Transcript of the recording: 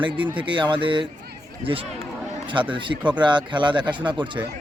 অনেক দিন থেকেই আমাদের যে ছাত্র শিক্ষকরা খেলা দেখাশোনা করছে।